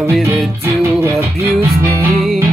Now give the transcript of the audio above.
really do abuse me.